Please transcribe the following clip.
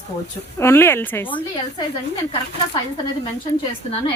Only L size. Only L size అండి. నేను correct గా సైజెస్ అనేది మెన్షన్ చేస్తున్నాను.